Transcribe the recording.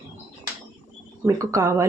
మీకు కావాలి.